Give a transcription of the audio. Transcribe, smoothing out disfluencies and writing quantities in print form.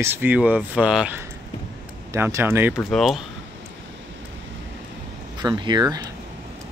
Nice view of downtown Naperville from here.